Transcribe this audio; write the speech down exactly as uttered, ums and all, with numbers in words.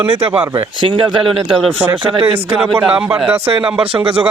নিতে পারবে। সিঙ্গেল চাইলেও নিতে পারবে, সমস্যা নেই। কিন্তু আমি স্ক্রিনের উপর নাম্বার আছে, এই নাম্বার সঙ্গে যোগাযোগ।